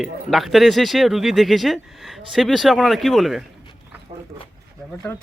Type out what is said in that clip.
Doctor এসেছে, রুগী দেখেছে, সে বিষয়ে আপনারা কি বলবেন? ব্যাপারটা হচ্ছে।